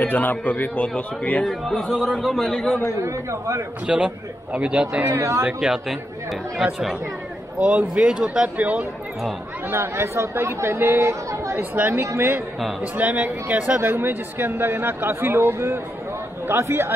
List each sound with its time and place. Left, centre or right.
0.0 s a man's voice: left
1.4 s speech: centre
3.0 s a man's voice: right
3.8 s a man's voice: centre
5.1 s speech: right
5.6 s a man's voice: centre
7.6 s a man's voice: right
9.7 s speech: right
12.2 s a man's voice: right
13.7 s speech: right